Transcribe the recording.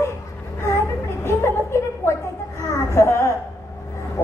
หายไปปลิดทิ้งไปเมื่อกี้ได้ปวดใจจะขาด